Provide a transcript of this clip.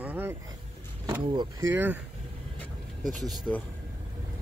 All right, move up here. This is the